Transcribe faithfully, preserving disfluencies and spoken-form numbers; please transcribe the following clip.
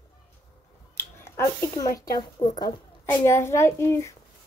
I'm eating my stuff quicker. And yes, I eat.